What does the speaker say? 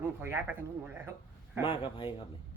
นู่นเขาย้ายไปทางนู้นหมดแล้ว มากับไผครับนี่